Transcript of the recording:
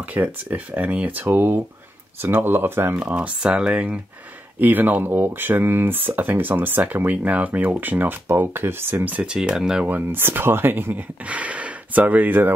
If any at all. So not a lot of them are selling. Even on auctions, I think it's on the second week now of me auctioning off bulk of SimCity and no one's buying it. So I really don't know.